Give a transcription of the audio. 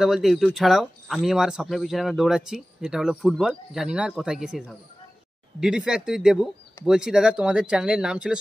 বলতে ইউটিউব ছাড়াও আমি আমার স্বপ্নের পিছনে এখন দৌড়াচ্ছি, যেটা হলো ফুটবল। জানি না আর কোথায় গিয়ে শেষ হবে। DD fact with Debu বলছি, দাদা তোমাদের চ্যানেলের নাম ছিল।